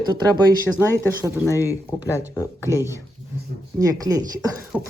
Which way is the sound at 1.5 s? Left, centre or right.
Centre.